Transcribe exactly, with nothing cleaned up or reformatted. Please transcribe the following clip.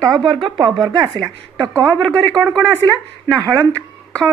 ତ ବର୍ଗ, ପ ବର୍ଗ ଆସିଲା। ତ କ ବର୍ଗରେ କ'ଣ କ'ଣ ଆସିଲା ନା ହଳନ୍ତ। ଖ।